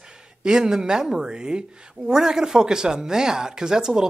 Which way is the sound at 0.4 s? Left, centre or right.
Centre.